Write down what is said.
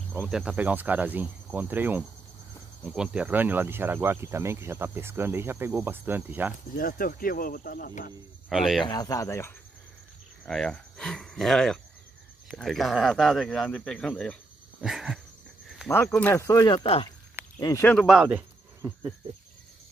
Vamos tentar pegar uns carazinhos. Encontrei um conterrâneo lá de Jaraguá aqui também, que já tá pescando aí, já pegou bastante já. Já tô aqui, vou botar na lata. Olha aí, ó. Carazada aí, ó. Aí, ó. É aí, ó. A carazada que já andei pegando aí, ó. Mal começou, já tá enchendo o balde.